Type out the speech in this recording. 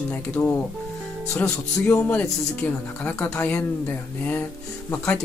れないけど、それを卒業まで続けるのはなかなか大変だよね。まあ、帰って